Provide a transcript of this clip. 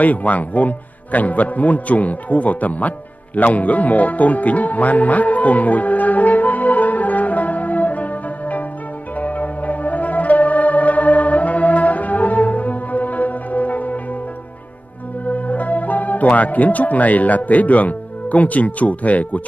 Mây hoàng hôn, cảnh vật muôn trùng thu vào tầm mắt, lòng ngưỡng mộ tôn kính man mác khôn nguôi. Tòa kiến trúc này là tế đường, công trình chủ thể của.